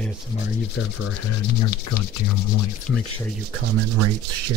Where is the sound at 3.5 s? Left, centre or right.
Right.